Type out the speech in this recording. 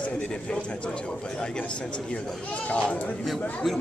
They didn't pay attention to it, but I get a sense in here that it's gone. We